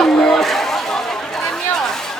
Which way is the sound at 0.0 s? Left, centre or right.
Centre.